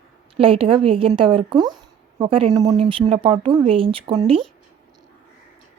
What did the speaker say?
లైట్గా వేగేంత వరకు ఒక 2-3 నిమిషంల పాటు వేయించుకోండి.